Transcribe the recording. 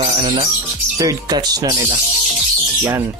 Ano na, third clutch na nila. Yan.